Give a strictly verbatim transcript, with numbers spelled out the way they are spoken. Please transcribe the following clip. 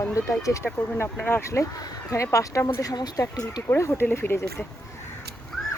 বন্ধ, তাই চেষ্টা করবেন আপনারা আসলে এখানে পাঁচটার মধ্যে সমস্ত অ্যাক্টিভিটি করে হোটেলে ফিরে যেতে।